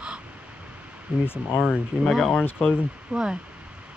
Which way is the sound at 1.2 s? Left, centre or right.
Left.